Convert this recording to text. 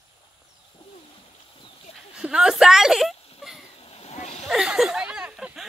No sale.